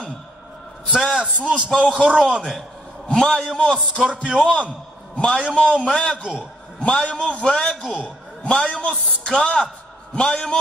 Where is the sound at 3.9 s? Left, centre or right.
Centre.